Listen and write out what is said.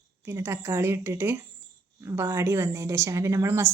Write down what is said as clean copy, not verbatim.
പിന്നെ തക്കാളി ഇട്ടിട്ട് വാടി വന്നതിന് ശേഷമാണ് പിന്നെ നമ്മൾ.